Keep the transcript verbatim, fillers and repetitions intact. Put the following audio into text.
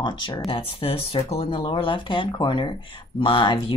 Launcher. That's the circle in the lower left-hand corner. My, I've